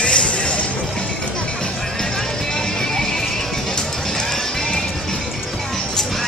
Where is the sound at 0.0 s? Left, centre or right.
Left.